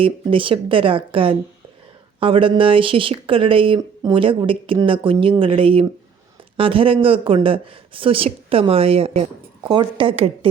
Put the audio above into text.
നിശബ്ദരാക്കാൻ അവിടുന്ന് ശിശുക്കളുടെയും മുല കുടിക്കുന്ന കുഞ്ഞുങ്ങളുടെയും അധരങ്ങൾ കൊണ്ട് സുശക്തമായ കോട്ട കെട്ടി.